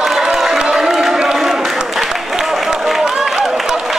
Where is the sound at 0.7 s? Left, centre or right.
Centre.